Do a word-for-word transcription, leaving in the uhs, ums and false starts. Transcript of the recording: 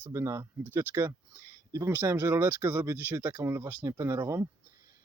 Sobie na wycieczkę i pomyślałem, że roleczkę zrobię dzisiaj taką właśnie plenerową.